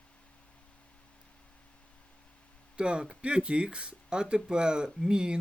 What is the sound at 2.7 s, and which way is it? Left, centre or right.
Speech, right.